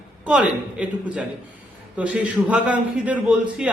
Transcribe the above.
করেন, এটুকু জানি। তো সেই শুভাকাঙ্ক্ষীদের বলছি।